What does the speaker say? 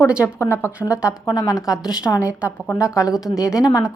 కూడా చెప్పుకున్న పక్షంలో తప్పకుండా మనకు అదృష్టం అనేది తప్పకుండా కలుగుతుంది. ఏదైనా మనకు.